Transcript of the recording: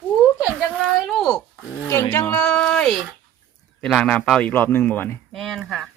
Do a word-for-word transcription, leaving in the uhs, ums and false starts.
อู้เก่งจังเลยลูก เก่งจังเลย ไปล้างน้ำเปล่าอีกรอบหนึงเมื่อวานนี้ แม่นค่ะ